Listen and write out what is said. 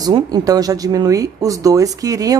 1, então eu já diminuí os dois que iriam.